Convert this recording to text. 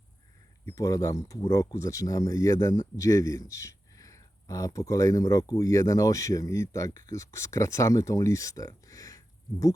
I po tam pół roku zaczynamy 1,9, a po kolejnym roku 1,8 i tak skracamy tą listę. Bóg